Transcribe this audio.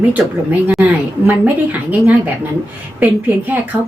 ไม่จบลงง่ายๆมันไม่ได้หายง่าย ๆ แบบนั้น เป็นเพียงแค่เขา